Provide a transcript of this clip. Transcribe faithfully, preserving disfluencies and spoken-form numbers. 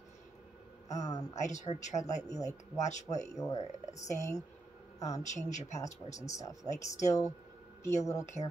Um, I just heard tread lightly, like watch what you're saying, um, change your passwords and stuff. Like still be a little careful.